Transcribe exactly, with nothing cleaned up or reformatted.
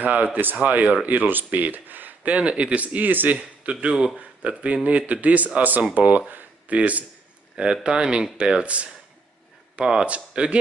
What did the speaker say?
Have this higher idle speed. Then it is easy to do that we need to disassemble these uh, timing belts parts again.